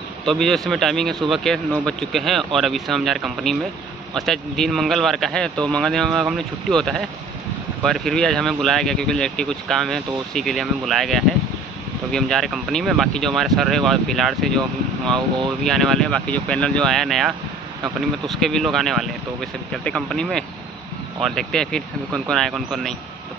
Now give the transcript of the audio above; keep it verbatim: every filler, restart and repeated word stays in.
तो अभी जो इस समय टाइमिंग है सुबह के नौ बज चुके हैं और अभी से हम जा रहे कंपनी में। और शायद दिन मंगलवार का है तो मंगल दिन हमारा कंपनी छुट्टी होता है, पर फिर भी आज हमें बुलाया गया क्योंकि इलेक्ट्रिक कुछ काम है तो उसी के लिए हमें बुलाया गया है। तो अभी हम जा रहे हैं कंपनी में। बाकी जो हमारे सर है वहाँ पिलाड़ से जो वो भी आने वाले हैं। बाकी जो पैनल जो आया नया कंपनी में तो उसके भी लोग आने वाले हैं। तो वैसे चलते कंपनी में और देखते हैं फिर अभी कौन कौन आया कौन कौन नहीं। तो।